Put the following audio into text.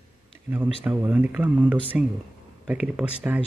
E nós vamos estar orando e clamando ao Senhor, para que Ele possa estar